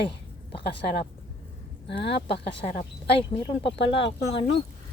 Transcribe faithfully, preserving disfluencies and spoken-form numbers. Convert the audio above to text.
Ay, pakasarap. Napakasarap. Ay, meron pa pala akong ano.